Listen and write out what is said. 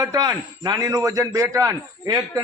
Ton, નાનીનું વજન 2 ton, 1 ton.